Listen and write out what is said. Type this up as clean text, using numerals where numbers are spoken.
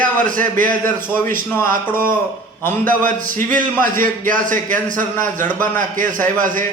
ગયા વર્ષે 2024નો આંકડો અમદાવાદ સિવિલમાં જે ગયા છે, કેન્સરના જડબાના કેસ આવ્યા છે.